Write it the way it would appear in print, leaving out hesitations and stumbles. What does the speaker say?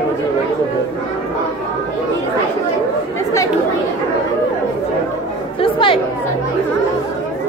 This way. This way.